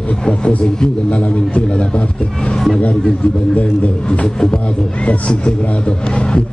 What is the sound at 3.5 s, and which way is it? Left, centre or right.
Speech, left.